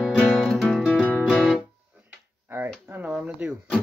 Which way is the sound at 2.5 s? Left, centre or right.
Right.